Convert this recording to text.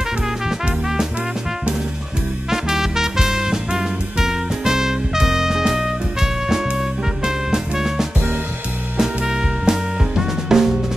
(no speech)